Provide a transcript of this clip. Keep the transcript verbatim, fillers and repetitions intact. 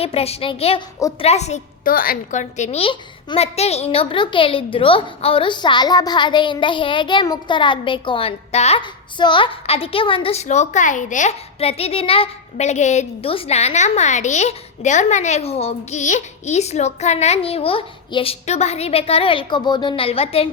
ಈ ಪ್ರಶ್ನೆಗೆ ಉತ್ತರ ಸಿಕ್ತು ಅಂದ್ಕೊಳ್ತೀನಿ. ಮತ್ತು ಇನ್ನೊಬ್ಬರು ಕೇಳಿದರು, ಅವರು ಸಾಲ ಬಾಧೆಯಿಂದ ಹೇಗೆ ಮುಕ್ತರಾಗಬೇಕು ಅಂತ. ಸೊ ಅದಕ್ಕೆ ಒಂದು ಶ್ಲೋಕ ಇದೆ. ಪ್ರತಿದಿನ ಬೆಳಗ್ಗೆ ಎದ್ದು ಸ್ನಾನ ಮಾಡಿ ದೇವ್ರ ಮನೆಗೆ ಹೋಗಿ ಈ ಶ್ಲೋಕನ ನೀವು ಎಷ್ಟು ಬಾರಿ ಬೇಕಾದ್ರೂ ಹೇಳ್ಕೊಬೋದು. ನಲ್ವತ್ತೆಂಟು.